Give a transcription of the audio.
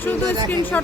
শুধু স্ক্রিনশট।